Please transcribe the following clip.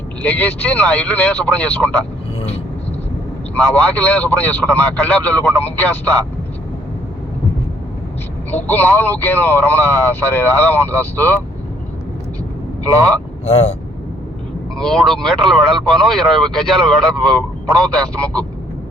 లెగిసి నా ఇల్లు నేనే శుభ్రం చేసుకుంటా, నా వాకిలు నేనే శుభ్రం చేసుకుంటా, నా కళ్ళాపు చల్లుకుంటా, ముగ్గేస్తా. ముగ్గు మామూలు ముగ్గేను రమణ, సరే రాధామోహన్ దాస్తు. హలో, 3 మీటర్లు వెడల్పాను, 20 గజాలు పొడవుతా వేస్తా ముగ్గు.